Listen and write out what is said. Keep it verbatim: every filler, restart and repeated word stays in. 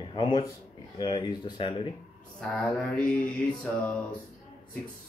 How much uh, is the salary? Salary is uh, six.